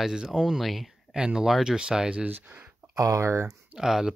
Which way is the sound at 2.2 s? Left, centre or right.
Right.